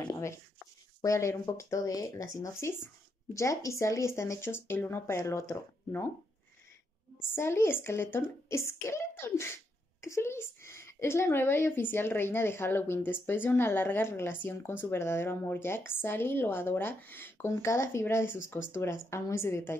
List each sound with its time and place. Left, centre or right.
1.0 s speech: left
7.3 s a woman's voice: left